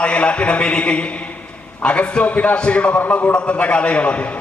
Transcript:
Latin അമേരിക്കയിൽ Augusto പിനോഷെയുടെ ഭരണകൂടത്തിന്റെ കാലയളവിൽ.